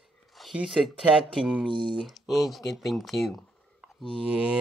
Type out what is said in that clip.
He's attacking me. It's a good thing too. Yeah.